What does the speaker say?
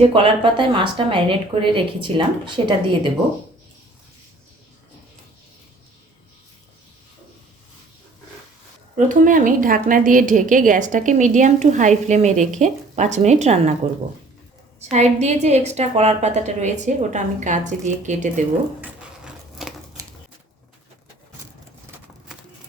যে কলার পাতায় মাছটা ম্যারিনেট করে রেখেছিলাম সেটা দিয়ে দেব। প্রথমে আমি ঢাকনা দিয়ে ঢেকে গ্যাসটাকে medium to high ফ্লেমে রেখে 5 মিনিট রান্না করব। সাইড দিয়ে যে এক্সট্রা কলার পাতাটা রয়েছে ওটা আমি কাঁচি দিয়ে কেটে দেব।